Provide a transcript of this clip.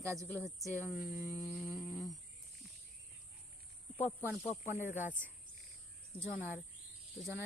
গাছগুলো হচ্ছে পপকর্নের গাছ, জনার। তো জনার।